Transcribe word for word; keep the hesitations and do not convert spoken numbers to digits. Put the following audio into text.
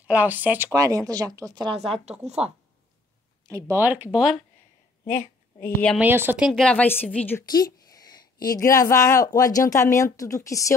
Olha lá, ó, sete e quarenta, já tô atrasado, tô com fome. E bora que bora, né? E amanhã eu só tenho que gravar esse vídeo aqui e gravar o adiantamento do que se eu